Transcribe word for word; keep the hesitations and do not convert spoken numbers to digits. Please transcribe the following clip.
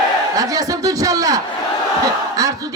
রাজি আছেন তো ইনশাআল্লাহ? আর যদি